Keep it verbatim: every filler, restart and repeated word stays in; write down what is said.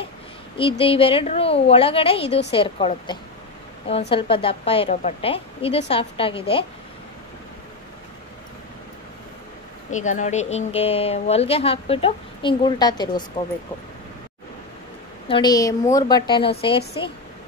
ಇದು ಇವೆರಡರ ಒಳಗಡೆ ಇದು ಸೇರಿಕೊಳ್ಳುತ್ತೆ. ಒಂದು ಸ್ವಲ್ಪ ದಪ್ಪ ಇರೋ ಬಟ್ಟೆ, ಇದು ಸಾಫ್ಟಾಗಿದೆ. ಈಗ ನೋಡಿ, ಹಿಂಗೆ ಹೊಲಿಗೆ ಹಾಕ್ಬಿಟ್ಟು ಹಿಂಗೆ ಉಲ್ಟಾ ತಿರುಗಿಸ್ಕೋಬೇಕು. ನೋಡಿ, ಮೂರು ಬಟ್ಟೆನೂ ಸೇರಿಸಿ.